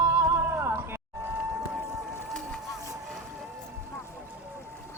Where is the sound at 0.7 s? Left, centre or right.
Right.